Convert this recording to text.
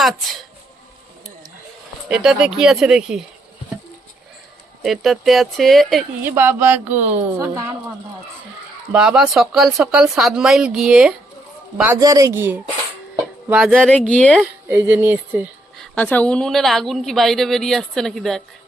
মাছ। এটাতে কি আছে দেখি। এটাতে আছে এই বাবা গো, বাবা সকাল সকাল 7 মাইল গিয়ে বাজারে গিয়ে এই যে নিয়ে এসছে। আচ্ছা, উনুনের আগুন কি বাইরে বেরিয়ে আসছে নাকি দেখ।